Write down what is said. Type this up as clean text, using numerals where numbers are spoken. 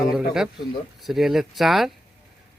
সুন্দর গেটআপ। খুব সুন্দর। সিরিয়ালের 4।